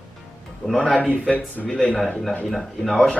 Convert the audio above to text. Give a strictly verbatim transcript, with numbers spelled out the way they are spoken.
Unaona hadi effects vile ina, ina, ina, inaosha.